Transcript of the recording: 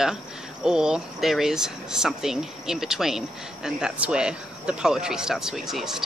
Or there is something in between, and that's where the poetry starts to exist.